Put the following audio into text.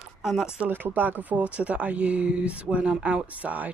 And that's the little bag of water that I use when I'm outside.